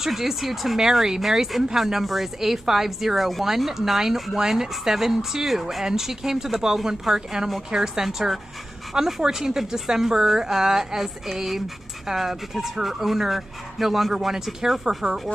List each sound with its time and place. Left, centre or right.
0.0 s speech: centre